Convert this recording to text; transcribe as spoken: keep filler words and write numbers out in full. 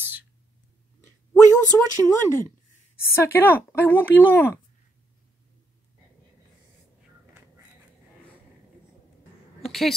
Wait, who's watching London? Suck it up. I won't be long. Okay,